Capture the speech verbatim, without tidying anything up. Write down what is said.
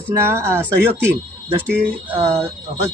ના સહયોગથી દ્રષ્ટિ.